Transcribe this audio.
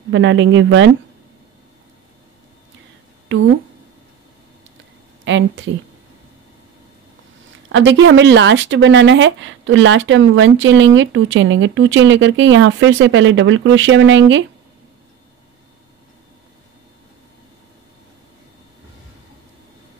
बना लेंगे 1 2 एंड 3। अब देखिए हमें लास्ट बनाना है, तो लास्ट हम 1 चेन लेंगे, 2 चेन लेंगे, 2 चेन लेकर के यहाँ फिर से पहले डबल क्रोशिया बनाएंगे।